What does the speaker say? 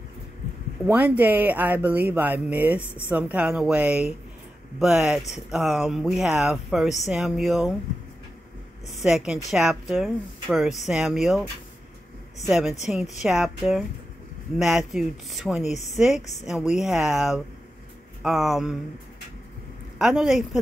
One day I believe I missed some kind of way, but we have 1 Samuel, 2nd chapter, 1 Samuel, 17th chapter, Matthew 26, and we have, I know they